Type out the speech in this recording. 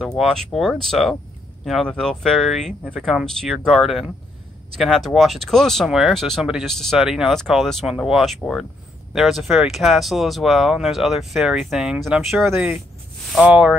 The washboard, so, you know, the little fairy, if it comes to your garden, it's going to have to wash its clothes somewhere, so somebody just decided, you know, let's call this one the washboard. There's a fairy castle as well, and there's other fairy things, and I'm sure they all are.